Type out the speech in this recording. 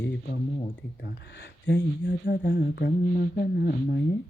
pamoditā, jaya tadā brahmagaṇā